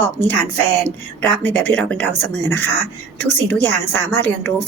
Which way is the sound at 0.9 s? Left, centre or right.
Centre.